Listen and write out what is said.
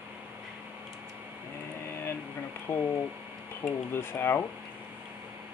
And we're going to pull this out.